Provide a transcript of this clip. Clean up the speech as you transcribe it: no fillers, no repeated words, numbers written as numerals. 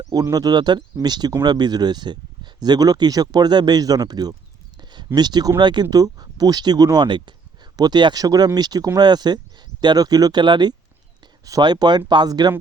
উন্নত জাতের মিষ্টি কুমড়া বীজ রয়েছে, যেগুলো কৃষক পর্যায়ে বেশ জনপ্রিয়। মিষ্টি কুমড়ায় কিন্তু পুষ্টিগুণও অনেক। প্রতি 100 গ্রাম মিষ্টি কুমড়ায় আছে 13 কিলো ক্যালারি, 6.5 গ্রাম।